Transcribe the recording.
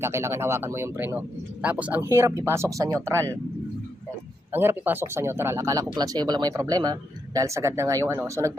Kailangan hawakan mo yung preno. Tapos ang hirap ipasok sa neutral. Yan. Ang hirap ipasok sa neutral. Akala ko clutch cable ang may problema dahil sagad na nga yung ano. So.